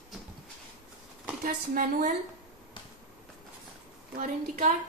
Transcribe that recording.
It has manual, warranty card.